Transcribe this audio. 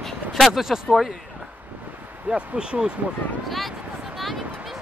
Сейчас, доча, стой. Я спущусь, может. Жадя, ты за нами побежал?